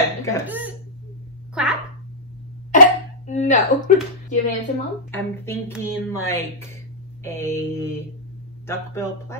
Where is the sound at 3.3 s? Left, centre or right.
Left.